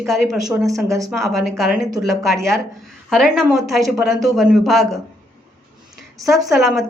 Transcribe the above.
શિકારી પશુઓના સંઘર્ષમાં આવવાને કારણે દુર્લભ કાળિયાર હરણના મોત થાય છે, પરંતુ વન વિભાગ સબ સલામત.